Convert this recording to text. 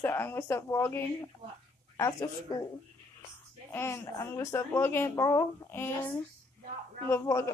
So I'm gonna start vlogging after school. And I'm gonna start vlogging ball, and I'm gonna vlog.